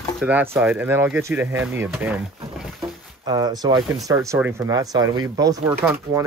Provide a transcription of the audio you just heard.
to that side, and then I'll get you to hand me a bin so I can start sorting from that side. And we both work on one